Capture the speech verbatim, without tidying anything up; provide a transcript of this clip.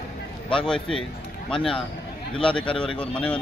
ಭಾಗವಹಿಸಿ ಮಾನ್ಯ ಜಿಲ್ಲಾಧಿಕಾರಿಯವರಿಗೆ ಒಂದು ಮನವಿಯನ್ನು.